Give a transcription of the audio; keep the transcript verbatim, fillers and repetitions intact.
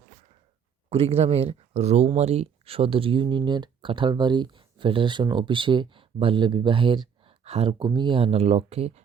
কুড়িগ্রামের রৌমারী সদর ইউনিয়নের কাঁঠালবাড়ি ফেডারেশন অফিসে বাল্যবিবাহের হার কমিয়ে আনার লক্ষ্যে।